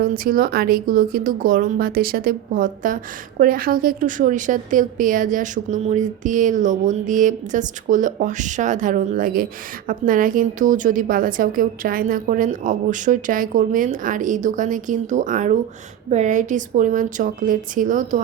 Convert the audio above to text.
ছিল। আর এগুলো কিন্তু গরম ভাতের সাথে ভর্তা করে হালকা একটু সরিষার তেল, পেঁয়াজ আর শুকনো মরিচ দিয়ে, লবণ দিয়ে জাস্ট করলে অসাধারণ লাগে। আপনারা কিন্তু যদি বালাচাও কেউ ট্রাই না করেন অবশ্যই ট্রাই করবেন। আর এই দোকানে কিন্তু আরও ভ্যারাইটিস পরিমাণ চকলেট ছিল। তো।